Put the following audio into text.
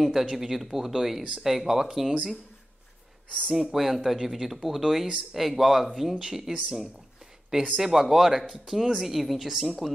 30 dividido por 2 é igual a 15. 50 dividido por 2 é igual a 25. Percebo agora que 15 e 25